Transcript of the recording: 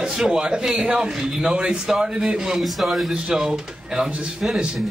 Sure, I can't help it. You know, they started it when we started the show, and I'm just finishing it.